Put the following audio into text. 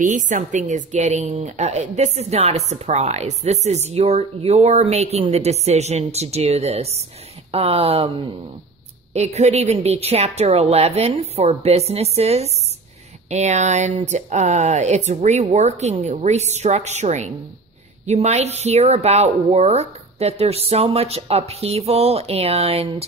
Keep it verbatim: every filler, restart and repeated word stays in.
Something is getting, uh, this is not a surprise. This is your, you're making the decision to do this. Um, it could even be chapter eleven for businesses, and uh, it's reworking, restructuring. You might hear about work that there's so much upheaval and